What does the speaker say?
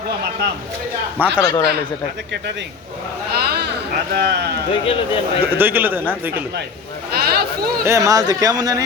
মাথাটা ধরা লেগেছে এটা। 2 কিলো দেন না, 2 কিলো। এ মাছ কেমন জানি।